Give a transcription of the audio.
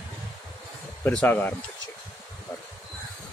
பெருசாக ஆரம்பிச்சிருச்சு.